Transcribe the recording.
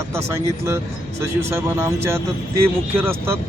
आत्ता सांगितलं सचिव साहेबांना आमच्या, तर ते मुख्य रस्ता.